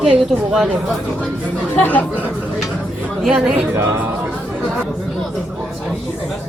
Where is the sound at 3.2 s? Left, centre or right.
Centre.